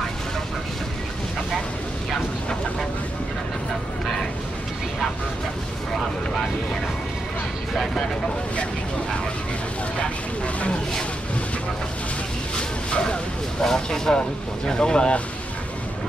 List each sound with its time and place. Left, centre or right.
7.7 s speech: centre
12.5 s speech: left